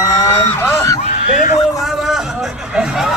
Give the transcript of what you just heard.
อ่ะเบบูมามา